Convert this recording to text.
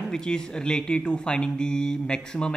Which is related to finding the maximum